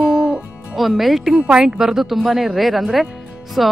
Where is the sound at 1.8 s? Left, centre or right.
Centre.